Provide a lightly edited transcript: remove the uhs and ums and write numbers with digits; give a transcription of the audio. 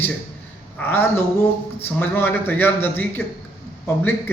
છે. આ લોકો સમજવા માટે તૈયાર નથી કે પબ્લિક.